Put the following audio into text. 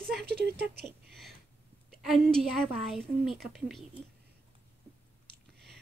Doesn't have to do with duct tape. And DIYs and makeup and beauty.